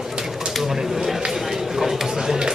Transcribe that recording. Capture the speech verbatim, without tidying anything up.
Jukka Tolvanen. Kaupassa.